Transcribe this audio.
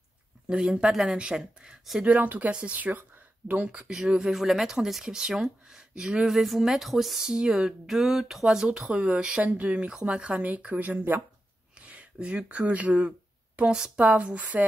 Ne viennent pas de la même chaîne. Ces deux-là, en tout cas, c'est sûr. Donc, je vais vous la mettre en description. Je vais vous mettre aussi deux, trois autres chaînes de micro macramé que j'aime bien. Vu que je pense pas vous faire.